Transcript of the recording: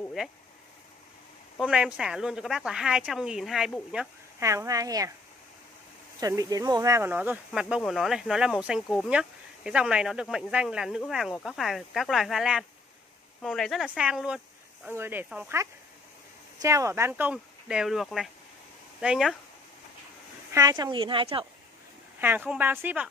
Bụi đấy. Hôm nay em xả luôn cho các bác là 200.000 hai bụi nhá. Hàng hoa hè. Chuẩn bị đến mùa hoa của nó rồi. Mặt bông của nó này, nó là màu xanh cốm nhá. Cái dòng này nó được mệnh danh là nữ hoàng của các loài hoa lan. Màu này rất là sang luôn. Mọi người để phòng khách, treo ở ban công đều được này. Đây nhá. 200.000 hai chậu. Hàng không bao ship ạ.